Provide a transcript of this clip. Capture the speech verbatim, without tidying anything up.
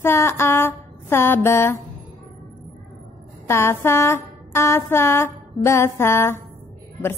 Sa a sa ba. Ta sa a sa ba sa.